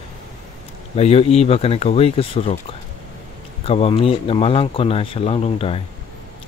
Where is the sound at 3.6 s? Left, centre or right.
Left.